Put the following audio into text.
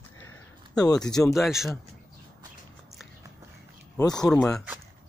Ну вот, идем дальше. Вот хурма.